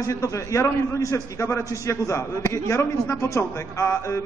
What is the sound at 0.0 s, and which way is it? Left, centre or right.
A man's voice, left.